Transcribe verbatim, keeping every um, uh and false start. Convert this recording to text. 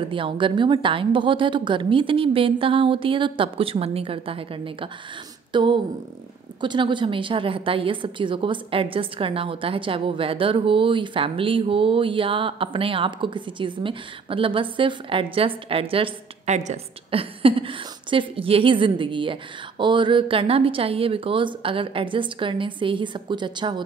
दिया हूँ। गर्मियों में टाइम बहुत है तो गर्मी इतनी बेइंतहा होती है तो तब कुछ मन नहीं करता है करने का। तो कुछ ना कुछ हमेशा रहता ही है, सब चीज़ों को बस एडजस्ट करना होता है, चाहे वो वेदर हो, फैमिली हो या अपने आप को किसी चीज़ में, मतलब बस सिर्फ adjust adjust adjust सिर्फ यही ज़िंदगी है। और करना भी चाहिए, because अगर एडजस्ट करने से ही सब कुछ अच्छा होता।